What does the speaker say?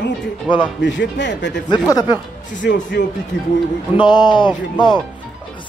Monter. Voilà. Mais j'ai peur peut-être. Mais pourquoi t'as peur? Si c'est aussi au piqué pour. Non, non.